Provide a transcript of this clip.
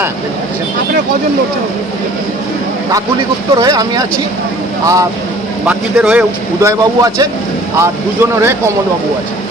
আপনারা কজন লড়ছেন? কাকুলি গুপ্তর হয়ে আমি আছি, আর বাকিদের হয়ে উদয়বাবু আছে, আর দুজনের হয়ে কমলবাবু আছে।